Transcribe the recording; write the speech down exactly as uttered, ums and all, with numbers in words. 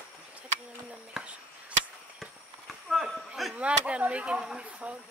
Tadi na mi na meki so. Hey, magan making mi foul.